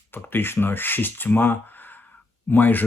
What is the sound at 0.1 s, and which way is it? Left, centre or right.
Speech, left.